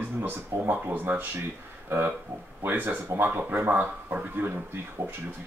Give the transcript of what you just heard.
Iznimno se pomaklo, znači, poezija se pomakla prema propitivanju tih opće ljudskih.